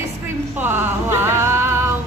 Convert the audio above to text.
Ice cream po. Wow!